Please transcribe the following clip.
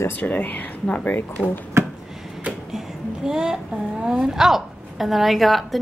Yesterday. Not very cool. And then, oh, and then I got the